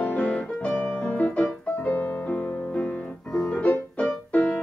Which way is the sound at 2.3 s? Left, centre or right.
Left.